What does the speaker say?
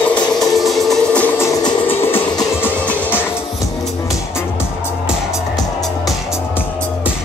(no speech)